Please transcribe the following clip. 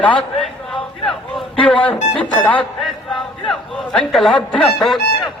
ডাক, টিওএফ দিচ্ছে ডাক, ইনকিলাব জিন্দাবাদ।